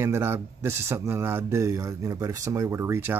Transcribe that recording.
That this is something that I do, you know, but if somebody were to reach out